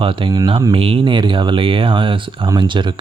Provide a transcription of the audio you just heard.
பார்த்தீங்கன்னா மெயின் ஏரியாவிலேயே அமைஞ்சிருக்கு.